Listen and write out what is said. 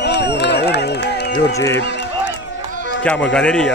1-1, George cheamă galeria.